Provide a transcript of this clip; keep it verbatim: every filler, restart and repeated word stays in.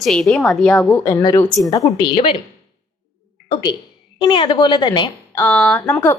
ചെയ്തേ മതിയാകൂ എന്നൊരു ചിന്ത കുട്ടിയിൽ വരും. ഓക്കെ, ഇനി അതുപോലെ തന്നെ നമുക്ക്.